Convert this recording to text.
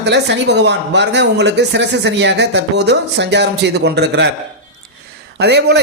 சனி பகவான் பாருங்க உங்களுக்கு சிரச சனியாக தற்போது சஞ்சாரம் செய்து கொண்டிருக்கிறார். அதே போல